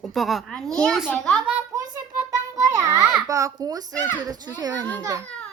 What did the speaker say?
오빠가 고스 아니야, 내가 갖고 싶었던 거야. 아, 오빠가 고스 주세요 했는데.